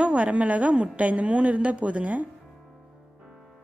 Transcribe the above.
வரமிளகா, முட்டை, இந்த 3 இருந்தால் போதுங்க.